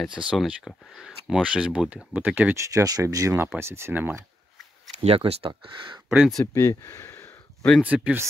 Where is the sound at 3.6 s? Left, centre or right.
Right.